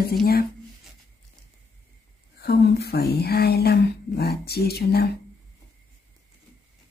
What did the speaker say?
Dưới nháp 0,25 và chia cho 5.